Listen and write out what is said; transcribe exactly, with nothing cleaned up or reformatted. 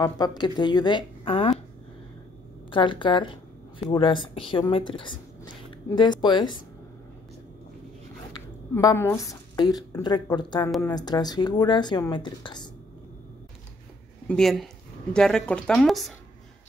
A papel que te ayude a calcar figuras geométricas. Después vamos a ir recortando nuestras figuras geométricas. Bien, ya recortamos.